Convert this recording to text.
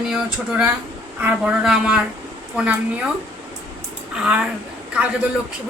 নিও ছোটরা আর বড়রা আমার প্রণাম নিও। আর কালকে তো লক্ষ্মী।